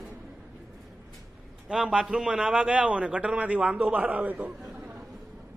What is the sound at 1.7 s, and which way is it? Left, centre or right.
A man's voice, centre.